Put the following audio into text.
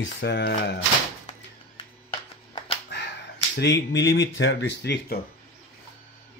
With 3 mm restrictor.